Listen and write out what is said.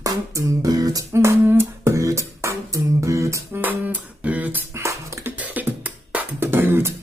Boot, boot, boot, boot, boot.